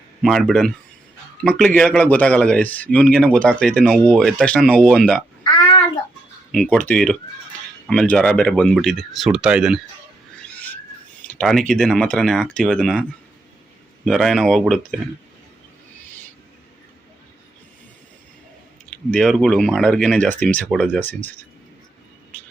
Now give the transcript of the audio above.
ಮಾಡಿಬಿಡೋಣ. ಮಕ್ಳಿಗೆ ಹೇಳ್ಕೊಳಕ್ಕೆ ಗೊತ್ತಾಗಲ್ಲ ಗೈಸ್. ಇವನಿಗೇನೋ ಗೊತ್ತಾಗ್ತೈತೆ ನೋವು, ಎದ್ದ ತಕ್ಷಣ ನೋವು ಅಂದ. ಹ್ಞೂ, ಕೊಡ್ತೀವಿ ಇರು. ಆಮೇಲೆ ಜ್ವರ ಬೇರೆ ಬಂದ್ಬಿಟ್ಟಿದೆ, ಸುಡ್ತಾ ಇದ್ದಾನೆ. ಟಾನಿಕ್ ಇದೆ ನಮ್ಮ ಹತ್ರನೇ, ಹಾಕ್ತೀವಿ ಅದನ್ನು. ಜ್ವರ ಏನೋ ಹೋಗ್ಬಿಡುತ್ತೆ. ದೇವ್ರುಗಳು ಮಾಡೋರ್ಗೇನೆ ಜಾಸ್ತಿ ಹಿಂಸೆ ಕೊಡೋದು ಜಾಸ್ತಿ ಅನ್ಸುತ್ತೆ.